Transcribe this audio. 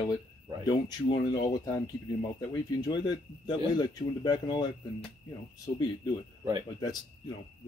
It. Right. Don't chew on it all the time. Keep it in your mouth that way. If you enjoy that way, like chewing tobacco and all that, then, you know, so be it. Do it. Right. But that's, you know,